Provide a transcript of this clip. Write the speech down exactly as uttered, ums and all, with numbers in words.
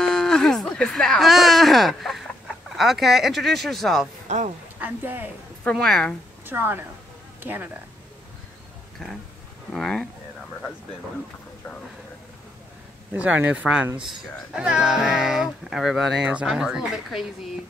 Useless now. Okay, introduce yourself. Oh. I'm Day. From where? Toronto, Canada. Okay. All right. And I'm her husband, Luke, from Toronto, Canada. These are our new friends. Hello. Everybody. Everybody is I'm just a little bit crazy.